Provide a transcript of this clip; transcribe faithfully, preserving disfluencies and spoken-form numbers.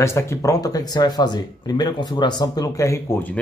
Já está aqui pronta, o que é que você vai fazer? Primeira configuração pelo Q R Code.